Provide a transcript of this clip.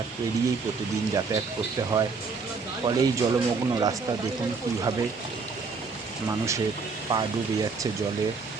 পেরিয়েই প্রতিদিন যাতায়াত করতে হয়। ফলে এই জলমগ্ন রাস্তা দেখুন কীভাবে মানুষের পা ডুবে যাচ্ছে জলে।